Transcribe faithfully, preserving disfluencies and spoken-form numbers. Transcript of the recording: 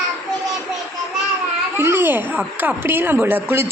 இல்லையே அக்கா, அப்படியெல்லாம் போல குளிச்சு.